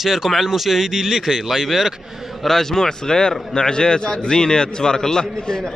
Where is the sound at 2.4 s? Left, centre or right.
Centre.